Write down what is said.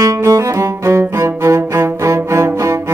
(no speech)